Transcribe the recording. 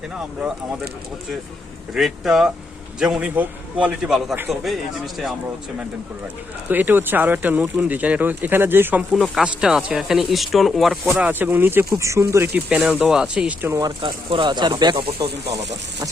না, আমরা আমাদের হচ্ছে রেটটা যেমনই হোক কোয়ালিটি ভালো থাকতে হবে, এই জিনিসটাই আমরা হচ্ছে মেনটেন করে রাখি। তো এটা হচ্ছে আরো একটা নতুন ডিজাইন। এটা এখানে যে সম্পূর্ণ কাজটা আছে, এখানে স্টোন ওয়ার্ক করা আছে এবং নিচে খুব সুন্দর একটি প্যানেল দেওয়া আছে, স্টোন ওয়ার্ক করা আছে। আর ব্যাক কাপড়টাও কিন্তু আলাদা। আচ্ছা।